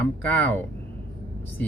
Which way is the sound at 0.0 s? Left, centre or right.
Centre.